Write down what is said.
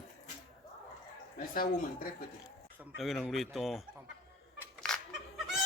Mais ça woman très petit. 여기는 우리 또.